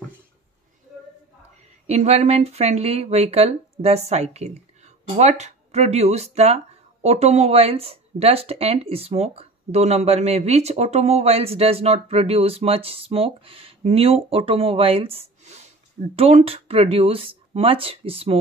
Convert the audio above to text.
Environment friendly vehicle, the cycle. What produce the automobiles? Dust and smoke. 2 number में, which automobiles does not produce much smoke? New automobiles don't produce much smoke.